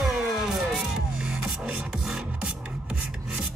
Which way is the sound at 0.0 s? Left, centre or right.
Centre.